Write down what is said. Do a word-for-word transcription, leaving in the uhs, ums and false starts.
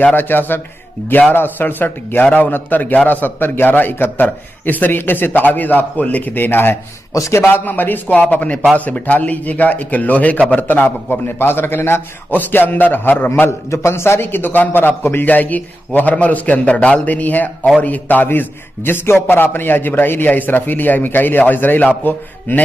ग्यारह छियासठ, ग्यारह सड़सठ, ग्यारह उनहत्तर, ग्यारह सत्तर, ग्यारह इकहत्तर, इस तरीके से तावीज़ आपको लिख देना है। उसके बाद में मरीज को आप अपने पास बिठा लीजिएगा। एक लोहे का बर्तन आप आपको अपने पास रख लेना, उसके अंदर हरमल जो पंसारी की दुकान पर आपको मिल जाएगी वो हरमल उसके अंदर डाल देनी है। और ये तावीज़ जिसके ऊपर आपने या जिब्राइल या इसराफील या मिकाइल या इज़राइल आपको।